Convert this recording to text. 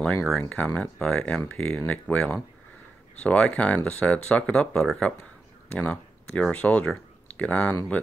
Lingering comment by MP Nick Whalen. So I kind of said, suck it up, Buttercup. You know, you're a soldier. Get on with